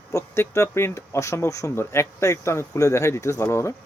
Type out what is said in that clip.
প্রত্যেকটা প্রিন্ট অসম্ভব সুন্দর। একটা একটা আমি খুলে দেখাই ডিটেলস ভালোভাবে।